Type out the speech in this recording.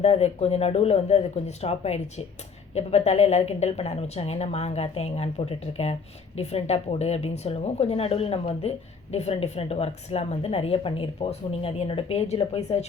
அது கொஞ்சம் நடுவில் வந்து அது கொஞ்சம் ஸ்டாப் ஆகிடுச்சு. எப்போ பார்த்தாலும் எல்லோரும் கிண்டல் பண்ண ஆரம்பித்தாங்க, என்ன மாங்காய் தேங்கான்னு போட்டுட்ருக்க, டிஃப்ரெண்ட்டாக போடு அப்படின்னு சொல்லுவோம். கொஞ்சம் நடுவில் நம்ம வந்து டிஃப்ரெண்ட் டிஃப்ரெண்ட் ஒர்க்ஸ்லாம் வந்து நிறைய பண்ணியிருப்போம். ஸோ நீங்கள் அது என்னோடய பேஜில் போய் சர்ச்.